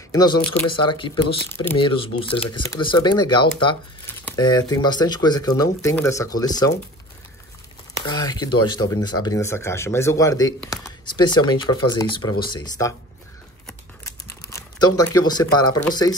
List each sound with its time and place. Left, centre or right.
0.1 s speech: centre
8.0 s speech: centre
15.0 s speech: centre